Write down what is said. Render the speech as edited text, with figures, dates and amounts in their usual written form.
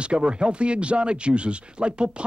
Discover healthy exotic juices like papaya.